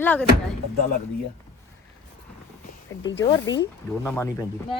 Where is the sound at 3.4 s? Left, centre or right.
Left.